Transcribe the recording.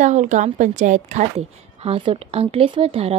દાહોલ ગ્રામ પંચાયત ખાતે હાંસોટ અંકલેશ્વર ધારા.